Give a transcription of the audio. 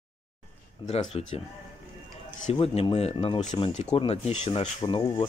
Здравствуйте! Сегодня мы наносим антикор на днище нашего нового